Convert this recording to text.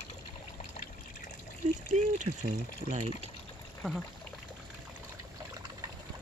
It's a beautiful lake.